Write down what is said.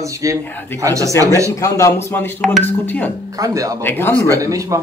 Sich geben. Ja, Digga, dass der rappen kann, da muss man nicht drüber diskutieren. Kann der aber. Der kann rappen. Nicht machen.